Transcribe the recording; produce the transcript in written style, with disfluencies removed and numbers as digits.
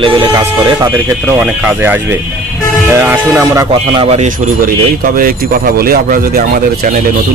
লেভেলে কাজ করে তাদের ক্ষেত্রেও অনেক কাজে আসবে। আসুন আমরা কথা না বাড়িয়ে শুরু করি দেই। তবে একটি কথা বলি, আপনারা যদি আমাদের চ্যানেলে নতুন